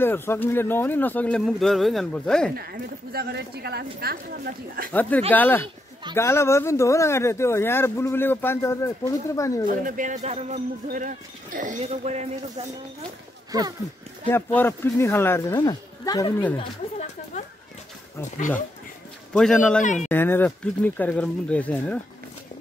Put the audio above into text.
सक्नेले नआउने, नसक्नेले मुख धोएर भए पनि जानुपर्छ है। हामी त पूजा गरेर टिका लगाएको, कहाँ टिका? त्यो गाला गाला भए पनि धो न गाँठे, त्यो यहाँ बुलबुलेको पानी त पवित्र पानी हो। बिहान जाडोमा मुख धोएर मेकअप गरेर मेकअप जानु। त्यहाँ पर पिकनिक खान लागेको छैन होइन, त्यहाँ पनि ल पैसा नलाग्ने भने यहाँनिर पिकनिक कार्यक्रम पनि रहेछ यहाँनिर।